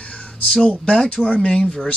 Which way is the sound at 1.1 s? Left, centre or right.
Left.